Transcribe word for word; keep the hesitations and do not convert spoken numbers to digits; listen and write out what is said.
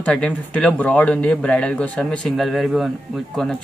Thirteen ఫిఫ్టీలో broad ఉంది bridal కోసం, single wear B కొనొచ్చు.